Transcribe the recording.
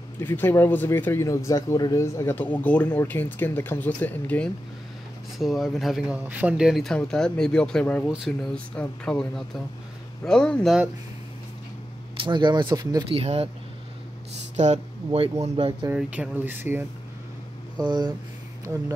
If you play Rivals of Aether, you know exactly what it is. I got the golden Orcane skin that comes with it in game. So I've been having a fun dandy time with that. Maybe I'll play Rivals, who knows? Probably not though. But other than that, I got myself a nifty hat. It's that white one back there. You can't really see it. But